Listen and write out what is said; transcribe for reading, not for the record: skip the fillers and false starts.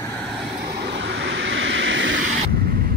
(no speech)